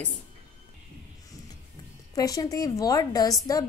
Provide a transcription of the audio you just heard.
Question 3. What does the